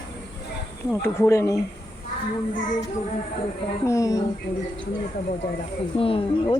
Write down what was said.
একটু ঘুরে নিই। মন্দিরের পবিত্রতা ও পরিচ্ছন্নতা বজায় রাখুন। ও।